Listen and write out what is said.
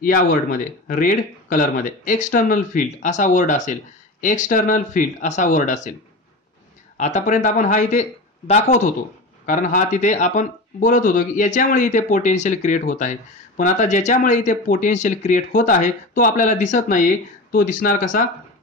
या वर्डमध्ये, रेड कलरमध्ये external field असा वर्ड असेल, एक्सटर्नल फील्ड असा वर्ड असेल. आतापर्यंत आपण हा इथे दाखवत होतो, कारण हा तिथे आपण बोलत होतो की याच्यामुळे इथे पोटेन्शियल क्रिएट होत आहे. पण आता ज्याच्यामुळे इथे पोटेन्शियल क्रिएट होत आहे तो आपल्याला दिसत नाहीये. तो दिसणार कसा?